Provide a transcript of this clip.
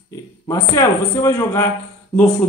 Marcelo, você vai jogar no Fluminense?